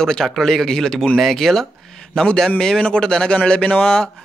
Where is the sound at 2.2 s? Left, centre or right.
Left.